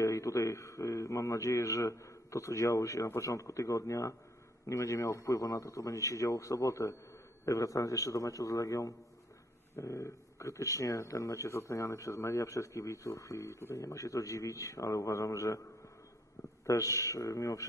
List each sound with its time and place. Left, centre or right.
0.0 s a man's voice: left
13.8 s a man's voice: left
16.6 s a man's voice: left